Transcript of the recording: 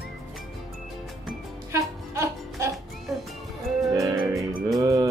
Very good.